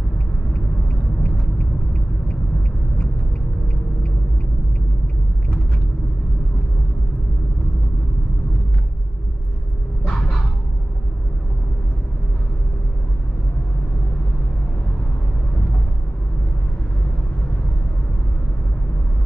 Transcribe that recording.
(no speech)